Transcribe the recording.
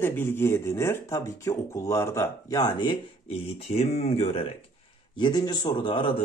Bilgi edinir? Tabii ki okullarda, yani eğitim görerek. Yedinci soruda aradığım